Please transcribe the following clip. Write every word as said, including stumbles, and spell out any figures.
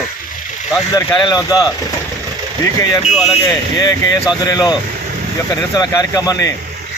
తహసీల్దార్ కార్యాలయం వద్ద బీకేఎంయు అలాగే ఏఐకేఎస్ ఆధ్వర్యంలో ఈ యొక్క నిరసన కార్యక్రమాన్ని.